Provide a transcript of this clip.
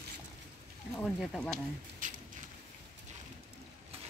អូនយកទៅបាត់ហើយ។